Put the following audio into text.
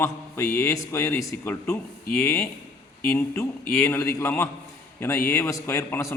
இப்போ a square is equal to a into ஏன்னு எழுதிக்கலாமா? ஏன்னா ஏவை ஸ்கொயர் பண்ண.